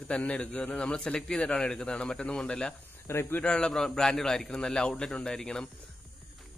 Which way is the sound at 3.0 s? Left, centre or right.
Left.